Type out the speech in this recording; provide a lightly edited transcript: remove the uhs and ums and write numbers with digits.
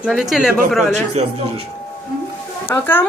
Налетели, обобрали. Пальчики оближешь. А кому?